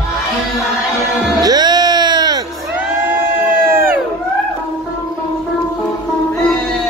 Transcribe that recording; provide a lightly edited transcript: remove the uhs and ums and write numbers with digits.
Yes!